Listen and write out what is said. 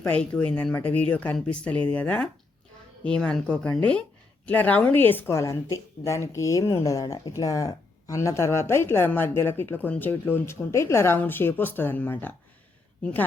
పైకి పోయిందనమాట, వీడియో కనిపిస్తలేదు కదా, ఏమనుకోకండి. ఇట్లా రౌండ్ చేసుకోవాలి అంతే, దానికి ఏమి ఉండదు ఆడ. ఇట్లా అన్న తర్వాత ఇట్లా మధ్యలోకి ఇట్లా కొంచెం ఇట్లా ఉంచుకుంటే ఇట్లా రౌండ్ షేప్ వస్తుంది అనమాట. ఇంకా.